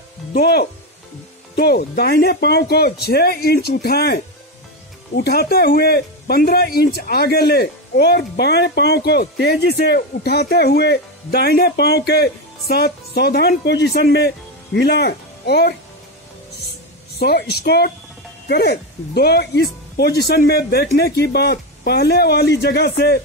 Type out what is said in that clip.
2, तो दाहिने पांव को 6 इंच उठाएं, उठाते हुए 15 इंच आगे ले और बाएं पांव को तेजी से उठाते हुए दाहिने पांव के साथ सावधान पोजीशन में मिलाएं और स्क्वाट करें। 2, इस पोजीशन में देखने की बात पहले वाली जगह से।